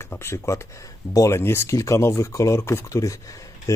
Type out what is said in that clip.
Na przykład boleń. Jest kilka nowych kolorków, których